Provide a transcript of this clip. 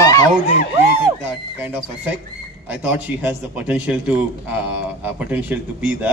How they created that kind of effect. I thought she has the potential to be that.